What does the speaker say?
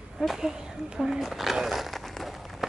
Okay, I'm fine. No.